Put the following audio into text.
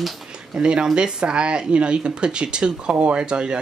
And then on this side, you know, you can put your two cards or your